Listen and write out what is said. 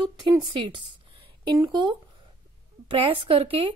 Thin sheets, इनको press करके।